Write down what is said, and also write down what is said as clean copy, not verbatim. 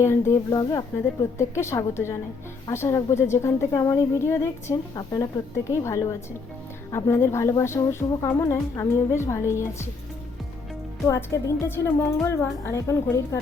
দে ব্লগে আপনাদের প্রত্যেককে স্বাগত জানাই। আশা রাখবো যে যেখান থেকে আমার এই ভিডিও দেখছেন আপনারা প্রত্যেকেই ভালো আছেন। আপনাদের ভালোবাসা ও শুভ কামনায় আমিও বেশ ভালোই আছি। তো আজকের দিনটা ছিল মঙ্গলবার, আর এখন ঘড়ির কাঁটা।